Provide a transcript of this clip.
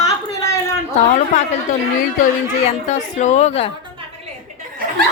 తమలపాకులతో నీళ్ళు తోవించి ఎంతో స్లోగా.